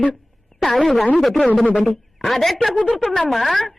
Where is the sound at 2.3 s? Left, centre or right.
Centre.